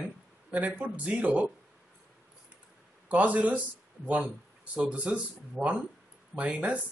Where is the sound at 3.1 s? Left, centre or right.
Right.